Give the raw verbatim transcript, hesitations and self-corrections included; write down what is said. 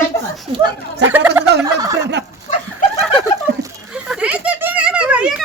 सकाळपासून जाऊ.